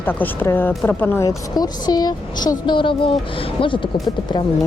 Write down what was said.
Також пропонує екскурсії, що здорово. Можете купити прямо.